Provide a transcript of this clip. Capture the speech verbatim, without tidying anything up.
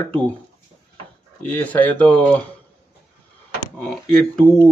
To, ये शायद ये टू।